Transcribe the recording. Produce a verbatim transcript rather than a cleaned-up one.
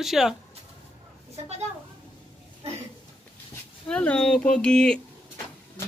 Siya. Isa pa daw. Hello, Pogi.